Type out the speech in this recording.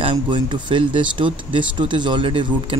I am going to fill this tooth. This tooth is already root canal.